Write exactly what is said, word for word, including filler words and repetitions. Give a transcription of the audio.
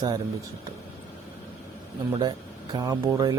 ആരംഭിച്ചിട്ട് നമ്മുടെ കാബൂറയിലെ.